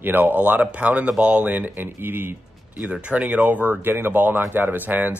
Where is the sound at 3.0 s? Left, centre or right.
Right.